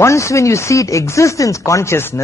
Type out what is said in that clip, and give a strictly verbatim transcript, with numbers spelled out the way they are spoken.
Once when you see it exists in consciousness,